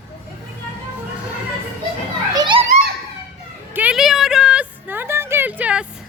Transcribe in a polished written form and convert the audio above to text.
Geliyoruz. Nereden geleceğiz?